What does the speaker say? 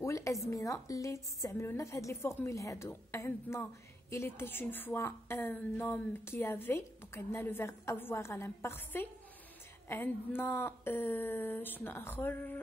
والازمنه اللي تستعملونا في هاد les formules هادو. عندنا il était une fois un homme qui avait، donc عندنا le verbe avoir à l'imparfait. عندنا شنو آخر؟